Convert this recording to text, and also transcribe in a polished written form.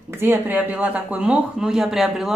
Где я приобрела такой мох? Ну, я приобрела